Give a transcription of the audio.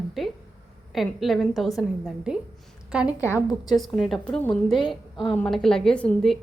అంటే 10-11,000 అయిందండి. కానీ క్యాబ్ బుక్ చేసుకునేటప్పుడు ముందే మనకి లగేజ్ ఉంది.